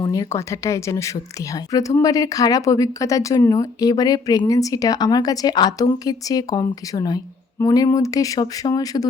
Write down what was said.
মনের কথাটাই যেন সত্যি হয়। প্রথমবারের খারাপ অভিজ্ঞতার জন্য এবারের প্রেগনেন্সিটা আমার কাছে আতঙ্কের চেয়ে কম কিছু নয়। মনের মধ্যে সবসময় শুধু।